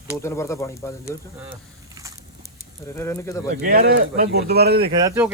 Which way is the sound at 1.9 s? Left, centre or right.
Centre.